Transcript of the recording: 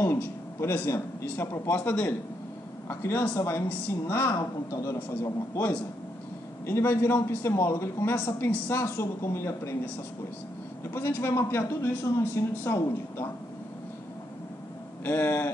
Onde, por exemplo, isso é a proposta dele, a criança vai ensinar o computador a fazer alguma coisa, ele vai virar um epistemólogo, ele começa a pensar sobre como ele aprende essas coisas. Depois a gente vai mapear tudo isso no ensino de saúde, tá?